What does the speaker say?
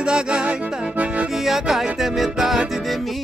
Da gaita, e a gaita é metade de mim.